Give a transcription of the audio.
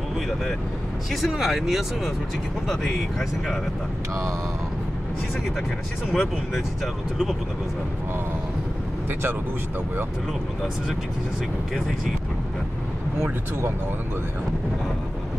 부분이다. 내 시승 아니었으면 솔직히 혼다데이 갈 생각 안 했다. 아. 시승 있다 걔가 시승 뭐 해보면 내 진짜로 들러봐 본다 그래서. 대자로 누우신다고요? 들러봐 본다. 스즈키 티셔츠 입고 개새식 입고. 오늘 유튜브 각 나오는 거네요. 아.